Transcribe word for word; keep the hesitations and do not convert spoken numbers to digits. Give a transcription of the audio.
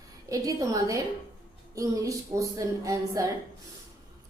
এটি তোমাদের English question answer.